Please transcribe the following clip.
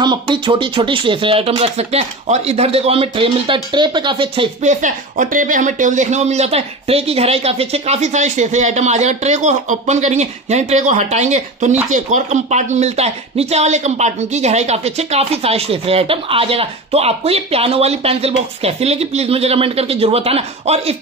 हम अपनी छोटी छोटी स्टेशनरी आइटम रख सकते हैं। और इधर देखो हमें ट्रे मिलता है, ट्रे पे काफी अच्छा स्पेस है और ट्रे पे हमें टेबल देखने को मिल जाता है। ट्रे की गहराई काफी अच्छी, काफी सारे स्टेशनरी आइटम आ जाएगा। ट्रे को ओपन करेंगे यानी ट्रे को हटाएंगे तो नीचे एक और कंपार्टमेंट मिलता है। नीचे वाले कंपार्टमेंट की गहराई काफी अच्छी, काफी सारे स्टेशनरी आइटम आ जाएगा। तो आपको ये पियानो वाली पेंसिल बॉक्स कैसी लगी प्लीज मुझे कमेंट करके जरूर बताना। और इस